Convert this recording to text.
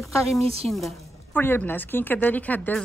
بقى غير 200 درهم. شوفوا لي البنات، كاين كذلك هاد.